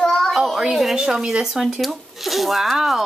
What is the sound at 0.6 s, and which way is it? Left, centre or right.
Speech, centre.